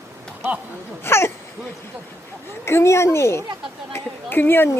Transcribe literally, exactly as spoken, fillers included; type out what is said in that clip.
한, 금이 언니. 금이 언니.